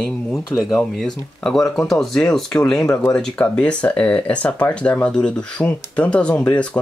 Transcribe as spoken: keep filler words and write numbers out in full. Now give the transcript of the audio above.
Muito legal mesmo. Agora, quanto aos erros que eu lembro agora de cabeça, é essa parte da armadura do Shun, tanto as ombreiras quanto